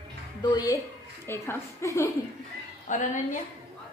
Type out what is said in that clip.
दो ये, एक हम। और अनन्या।